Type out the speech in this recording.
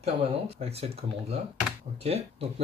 permanente avec cette commande-là. Ok, donc.